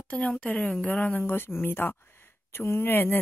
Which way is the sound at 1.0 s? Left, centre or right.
Left.